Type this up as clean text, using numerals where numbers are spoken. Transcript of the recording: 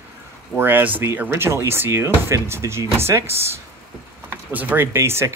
Whereas the original ECU fitted to the GV6 was a very basic